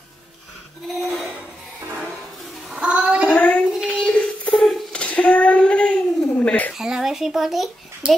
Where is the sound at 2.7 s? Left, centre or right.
Right.